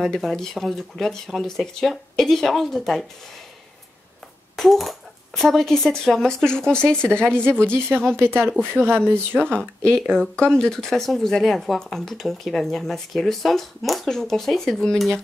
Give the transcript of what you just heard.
Voilà, différence de couleur, différence de texture et différence de taille. Pour fabriquer cette fleur, moi ce que je vous conseille, c'est de réaliser vos différents pétales au fur et à mesure. Et comme de toute façon vous allez avoir un bouton qui va venir masquer le centre, moi ce que je vous conseille, c'est de vous munir.